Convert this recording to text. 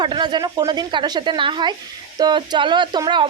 ঘটনা যেন কোনোদিন কারোর সাথে না হয়। তো চলো তোমরা।